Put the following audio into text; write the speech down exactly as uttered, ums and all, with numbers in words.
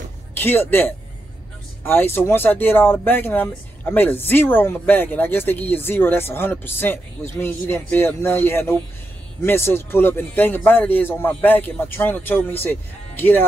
Killed that. All right, so once I did all the back end, I, I made a zero on the back end. I guess they give you a zero, that's a hundred percent, which means you didn't fail none, you had no misses, pull up. And the thing about it is, on my back end, my trainer told me, he said, get out.